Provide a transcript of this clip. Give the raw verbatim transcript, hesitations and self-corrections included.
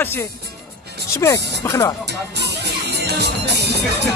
ماشي شبيك مخلوع.